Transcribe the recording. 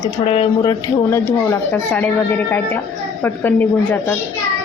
ते थोडा वेळ मुरत ठेवूनच धुवावं लागतात. साड्या वगैरे काय त्या पटकन निघून जातात.